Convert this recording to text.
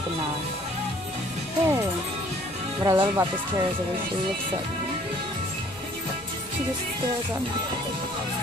Nah. Hey. What I love about this chair is the way she looks at me. She just stares at me.